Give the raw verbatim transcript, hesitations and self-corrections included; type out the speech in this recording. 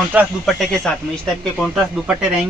Contrast दुपट्टे के साथ में इस टाइप के कॉन्ट्रास्ट दुपट्टे रहेंगे।